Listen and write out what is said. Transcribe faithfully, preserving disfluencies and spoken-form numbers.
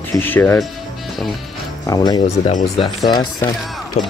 تیشرت معمولا یازده دوازده تا هستن تا.